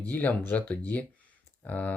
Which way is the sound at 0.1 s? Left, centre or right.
Left.